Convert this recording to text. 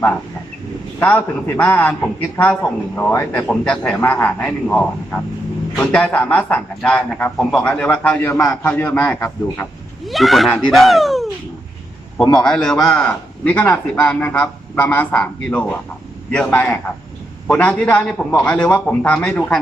บาทครับ9 ถึง 15 อันผมคิดค่าส่ง100แต่ผมจะแถมอาหารให้1ห่อนะครับ สนใจสามารถสั่งกันได้นะครับ ผมบอกให้เลยว่าข้าวเยอะมากข้าวเยอะมากครับดูครับ ดูผลงานที่ได้ครับ ผมบอกให้เลยว่านี่ขนาด10อันนะครับ ประมาณ3กิโลอะครับ เยอะไหมอะครับ ผลงานที่ได้นี่ผมบอกให้เลยว่าผมทำให้ดูข